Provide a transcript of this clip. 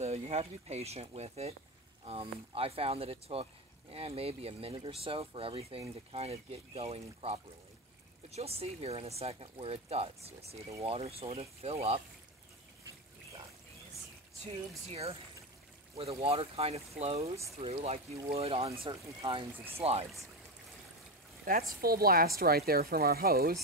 So you have to be patient with it. I found that it took maybe a minute or so for everything to kind of get going properly. But you'll see here in a second where it does. You'll see the water sort of fill up. We've got these tubes here where the water kind of flows through like you would on certain kinds of slides. That's full blast right there from our hose.